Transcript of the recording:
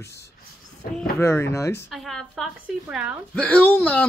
Very nice. I have Foxy Brown. The ill.